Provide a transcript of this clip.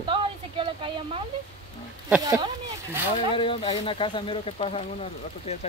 Todo dice que yo le caía mal, dice. Y ahora mira que No, a ver, yo ahí en la casa miro que pasan unos otro día.